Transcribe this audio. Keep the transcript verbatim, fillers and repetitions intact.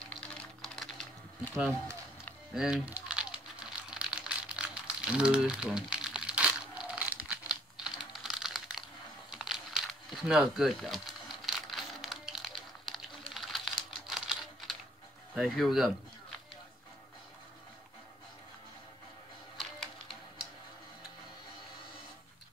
Okay, and then I move this one. It smells good though. Okay, here we go.